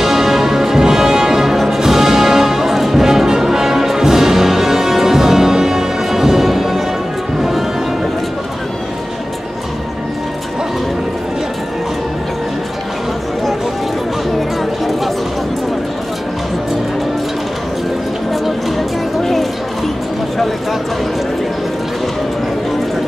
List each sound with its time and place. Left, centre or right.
0.0 s music: centre
18.3 s music: centre